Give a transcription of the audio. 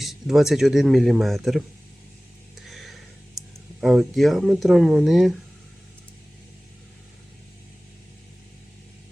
21 мм. А діаметром вони.